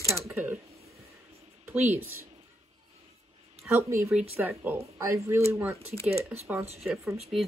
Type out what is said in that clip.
Discount code. Please help me reach that goal. I really want to get a sponsorship from Speed.